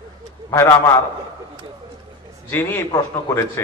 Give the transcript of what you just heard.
ভাইরা আমার, যিনি এই প্রশ্ন করেছে।